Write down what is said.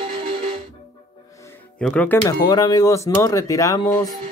Yo creo que mejor, amigos, nos retiramos.